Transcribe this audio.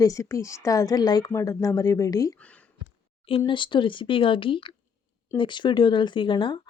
Recipe ಇಷ್ಟ ಆದರೆ like ಮಾಡೋದನ್ನ ಮರಿಬೇಡಿ. ಇನ್ನಷ್ಟು ರೆಸಿಪಿಗಾಗಿ ನೆಕ್ಸ್ಟ್ ವಿಡಿಯೋದಲ್ಲಿ ಸಿಗೋಣ.